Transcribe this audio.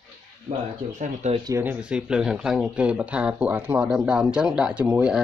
បាទជាពិសេសម៉ូទ័រជានេះវាស៊ីភ្លើងខាងខ្លាំងជាងគេបើថាពួកអាថ្មដើមដើមអញ្ចឹងដាក់ជាមួយ។